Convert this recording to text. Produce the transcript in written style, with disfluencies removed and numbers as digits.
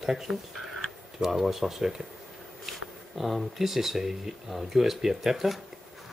Protection to avoid short circuit. This is a USB adapter.